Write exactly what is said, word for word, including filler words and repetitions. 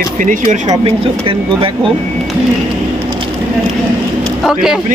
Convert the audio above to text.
Finish your shopping so can go back home. Okay.